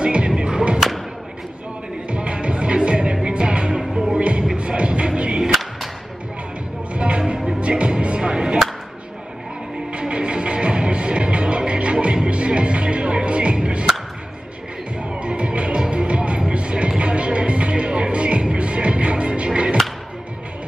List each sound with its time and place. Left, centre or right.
0.0 s music: right
0.7 s thump: centre
2.0 s music: right
4.2 s music: right
6.9 s music: right
9.9 s music: right
15.0 s music: right